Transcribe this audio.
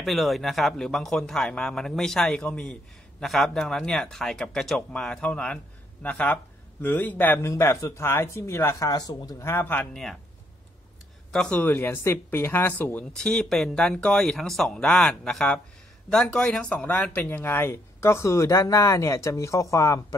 ไปเลยนะครับ หรือบางคนถ่ายมามันไม่ใช่ก็มีนะครับ ดังนั้นเนี่ยถ่ายกับกระจกมาเท่านั้นนะครับ หรืออีกแบบหนึ่งแบบสุดท้ายที่มีราคาสูงถึง 5,000 เนี่ย ก็คือเหรียญ10 ปี 50 ที่เป็นด้านก้อยทั้ง 2 ด้านนะครับ ด้านก้อยทั้ง 2 ด้านเป็นยังไง ก็คือด้านหน้าเนี่ยจะมีข้อความ